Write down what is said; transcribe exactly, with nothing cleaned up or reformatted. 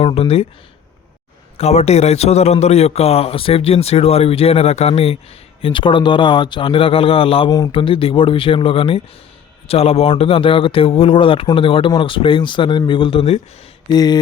ఉంటుంది. కాబట్టి రైతు సోదరులందరూ ఈ యొక్క safe gene seed వారి విజయ్ అనే రకాన్ని ఎంచుకోవడం ద్వారా అన్ని రకాలుగా లాభం ఉంటుంది. దిగుబడి విషయంలో కానీ చాలా బాగుంటుంది. అంతేకాక తెగులు కూడా తట్టుకుంటుంది కాబట్టి మనకు స్ప్రేయింగ్స్ అనేది మిగులుతుంది. ఈ.